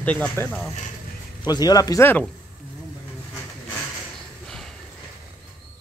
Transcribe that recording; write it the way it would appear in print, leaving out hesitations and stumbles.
Tenga pena. Consiguió lapicero.